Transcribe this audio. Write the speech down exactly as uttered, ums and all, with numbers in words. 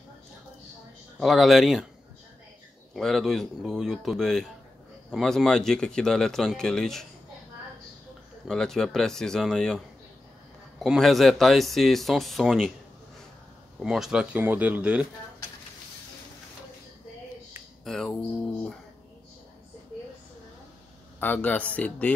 Fala, galerinha. Galera do, do YouTube aí. Mais uma dica aqui da Eletrônica Elite. A galera tiver precisando aí, ó. Como resetar esse som Sony. Vou mostrar aqui o modelo dele. É o H C D.